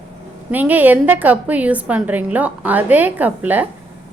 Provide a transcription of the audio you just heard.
நீங்கள் எந்த cup use பண்ணுறீங்களோ அதே கப்பில்.